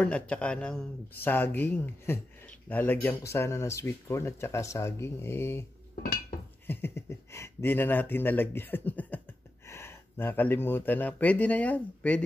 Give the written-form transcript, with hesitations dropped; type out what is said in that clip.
At saka ng saging. Lalagyan ko sana ng sweet corn at saka saging. Eh, hindi na natin nalagyan. Nakalimutan na. Pwede na yan. Pwede.